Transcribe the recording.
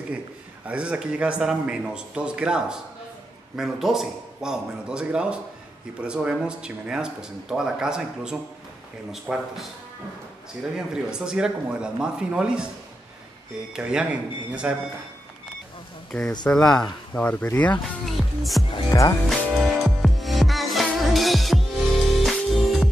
Que a veces aquí llega a estar a menos 2 grados, menos 12, wow, menos 12 grados. Y por eso vemos chimeneas pues en toda la casa, incluso en los cuartos. Sí era bien frío. Esta sí era como de las más finolis que habían en esa época. Que esta es la barbería. Acá.